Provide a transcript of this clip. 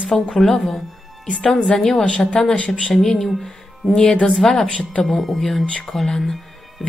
Swą królową i stąd z anioła szatana się przemienił, nie dozwala przed tobą ugiąć kolan.